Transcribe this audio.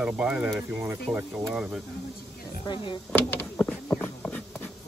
That'll buy that if you want to collect a lot of it. Right here.